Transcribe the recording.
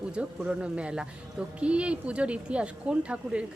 পুজো, পুরনো মেলা। তো কি এই পুজোর ইতিহাস, কোন ঠাকুরের?